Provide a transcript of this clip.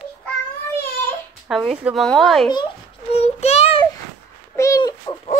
Habis lumangoy.